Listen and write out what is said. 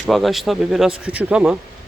Bagaj tabi biraz küçük ama.